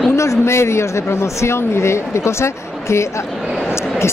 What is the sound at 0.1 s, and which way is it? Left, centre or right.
A woman's voice, left.